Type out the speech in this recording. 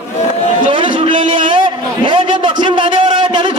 जोडी सुटलेली आहे. हे जे दक्षिण दादेवर आहे त्यांनी.